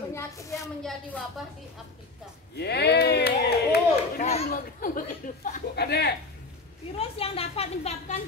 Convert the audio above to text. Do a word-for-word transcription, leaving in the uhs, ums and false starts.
Penyakit yang menjadi wabah di Afrika. Yeay. Bu Kadek. Virus yang dapat menyebabkan.